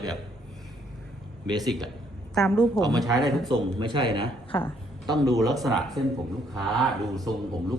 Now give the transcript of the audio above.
แบบ basic อะ ตามรูปผม เอามาใช้ได้ทุกทรงไม่ใช่นะ ค่ะ ต้องดูลักษณะเส้นผมลูกค้า ดูทรงผมลูก